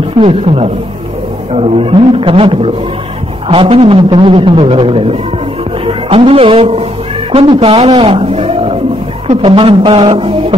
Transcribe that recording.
గుర్తు చేసుకున్నారు కర్ణాటకలో. ఆ పని మన తెలుగుదేశంలో జరగలేదు. అందులో కొన్ని చాలా మనం.